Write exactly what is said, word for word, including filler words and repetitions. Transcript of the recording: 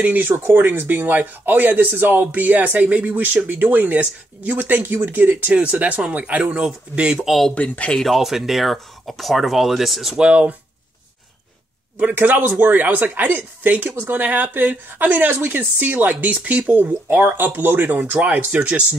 These recordings being like, oh yeah, this is all B S. Hey, maybe we shouldn't be doing this. You would think you would get it too. So that's why I'm like, I don't know if they've all been paid off and they're a part of all of this as well. But because I was worried, I was like, I didn't think it was gonna happen. I mean, as we can see, like, these people are uploaded on drives. They're just